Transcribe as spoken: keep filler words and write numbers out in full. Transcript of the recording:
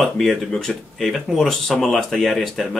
Mieltymykset eivät muodosta samanlaista järjestelmää.